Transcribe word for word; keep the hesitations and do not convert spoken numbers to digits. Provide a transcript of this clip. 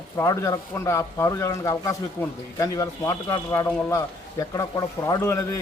Fraud జరగకుండా, fraud జరగడానికి అవకాశం ఎక్కువ ఉంది. కానీ ఇవాళ స్మార్ట్ కార్డు రావడం వల్ల ఎక్కడ కూడా ఫ్రాడ్ అనేది.